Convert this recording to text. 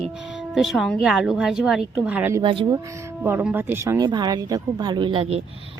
তো সঙ্গে আলু ভাজবো আর একটু ভাড়ালি ভাজবো। গরম ভাতের সঙ্গে ভাড়ালিটা খুব ভালোই লাগে।